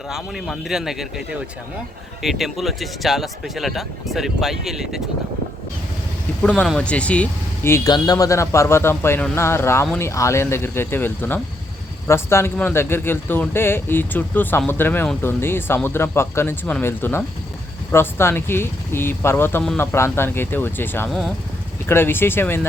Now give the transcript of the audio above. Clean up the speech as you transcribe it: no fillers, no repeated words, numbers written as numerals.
రాముని మందిరం దగ్గరికి అయితే వచ్చాము. ఈ టెంపుల్ వచ్చేసి చాలా స్పెషల్ అట. ఒకసారి పైకి వెళ్ళి అయితే చూద్దాం. ఇప్పుడు మనం వచ్చేసి ఈ గంధమదన పర్వతం పైన ఉన్న రాముని ఆలయం దగ్గరికి అయితే వెళ్తున్నాం. ప్రస్తుతానికి మనం దగ్గరికి వెళ్తూ ఉంటే ఈ చుట్టూ సముద్రమే ఉంటుంది. ఈ సముద్రం పక్క నుంచి మనం వెళ్తున్నాం. ప్రస్తుతానికి ఈ పర్వతం ఉన్న ప్రాంతానికి అయితే వచ్చేసాము. ఇక్కడ విశేషం ఏంటంటే.